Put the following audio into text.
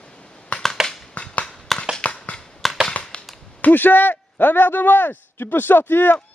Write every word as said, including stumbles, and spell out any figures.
Touché! Un verre de moins! Tu peux sortir.